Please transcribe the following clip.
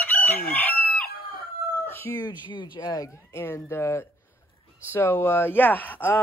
Huge, huge, huge egg. And, yeah.